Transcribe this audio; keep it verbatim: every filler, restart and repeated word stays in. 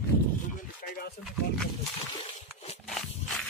काही असेल तर कॉल करतो.